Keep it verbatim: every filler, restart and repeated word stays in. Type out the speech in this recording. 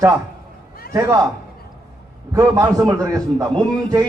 자, 제가 그 말씀을 드리겠습니다. 문재인.